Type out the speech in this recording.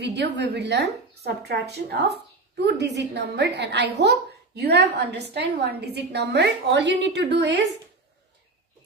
Video we will learn subtraction of two digit number, and I hope you have understand one digit number. All you need to do is